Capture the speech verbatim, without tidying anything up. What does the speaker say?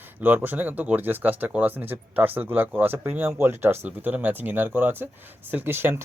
Lower পোর্শনে কিন্তু gorgeous কাজটা করা আছে, নিচে টার্সেলগুলো করা আছে, premium quality tassel, ভিতরে ম্যাচিং ইনার করা আছে, সিল্কি।